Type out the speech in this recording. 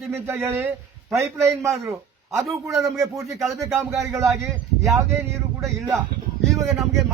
ಅಂತ ಹೇಳಿ pipe line ಮಾಡಿದ್ರು. ಅದು ಕೂಡ ನಮಗೆ ಪೂರ್ತಿ ಕಳಪೆ ಕಾಮಗಾರಿಗಳಾಗಿ ಯಾವುದೇ ನೀರು ಕೂಡ ಇಲ್ಲ. ಇವಾಗ ನಮಗೆ.